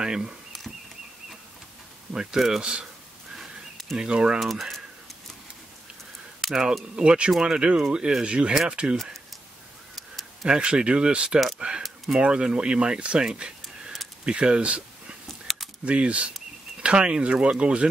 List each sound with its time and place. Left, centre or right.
0.0 s speech: centre
2.1 s speech: centre
2.6 s speech: right
4.0 s speech: right
4.4 s speech: centre
6.4 s speech: centre
7.0 s speech: right
8.9 s speech: centre
10.4 s speech: right
13.2 s a sound: right
14.2 s speech: right
15.5 s keys jangling: centre
15.8 s speech: right